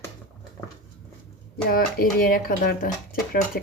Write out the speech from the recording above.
Yağ eriyene kadar da tekrar tekrar.